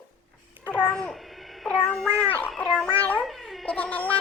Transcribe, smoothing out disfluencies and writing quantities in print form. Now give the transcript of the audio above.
ರೋಮಾಳು ಇದನ್ನೆಲ್ಲ.